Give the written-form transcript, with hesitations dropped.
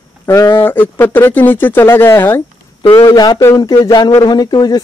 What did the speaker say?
एक पत्थरे के नीचे चला गया है। तो यहाँ पे उनके जानवर होने की वजह।